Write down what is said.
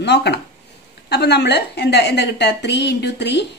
നോക്കണം. അപ്പം നമ്മൾ എന്താ കിട്ടുക? 3 into 3.